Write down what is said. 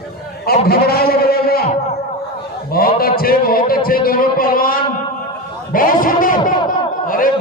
अब घबराए लगेगा। बहुत अच्छे, बहुत अच्छे दोनों पहलवान, बहुत सुंदर। अरे।